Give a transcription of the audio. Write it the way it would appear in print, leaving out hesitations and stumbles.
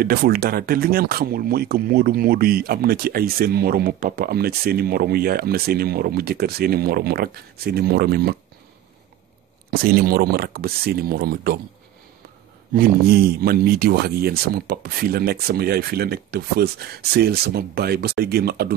Deful dara. Te li ngeen xamul mooy que moodu moodu yi am na ci ay seen moromu papa, am na ci seeni moromu yaay, am na seeni moromu jëkkër, seeni moromu rak, seeni moromi mag, seeni moromu rakk, ba seeni moromu doom. Ñun ñii, man mii di wax ak yéen, sama papa fii la nekk, sama yaay fii la nekk, te fës sëyal sama baay ba say génn àdduna.